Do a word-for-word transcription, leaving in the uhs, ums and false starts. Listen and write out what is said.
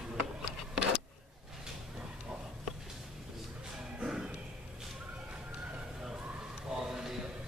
Paul's gonna be.